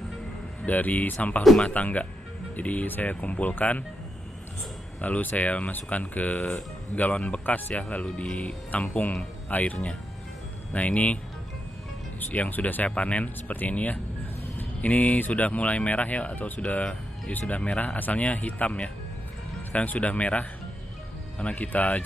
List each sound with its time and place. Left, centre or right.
0.7 s speech: left
5.0 s speech: left
12.2 s speech: left
12.9 s speech: left
17.6 s speech: left